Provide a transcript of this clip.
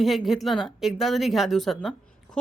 हे घेतलं ना, एकदा जरी घ्या दिवसात ना, खूप.